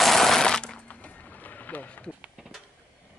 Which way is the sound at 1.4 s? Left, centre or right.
Left.